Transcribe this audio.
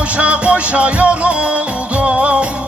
Koşa koşa yoruldum.